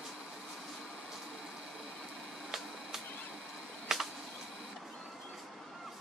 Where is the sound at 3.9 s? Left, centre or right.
Centre.